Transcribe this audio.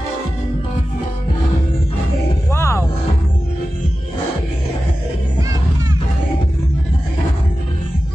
Wow.